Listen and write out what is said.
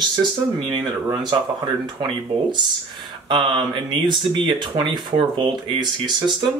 System, meaning that it runs off 120 volts. It needs to be a 24 volt AC system.